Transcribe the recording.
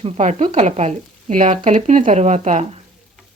పాటు కలపాలి. ఇలా కలిపిన తరువాత.